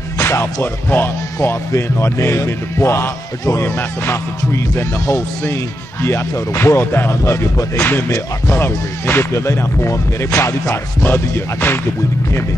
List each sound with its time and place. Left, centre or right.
0.2 s speech: left
6.0 s speech: left